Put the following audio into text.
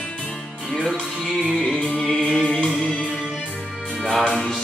雪に何。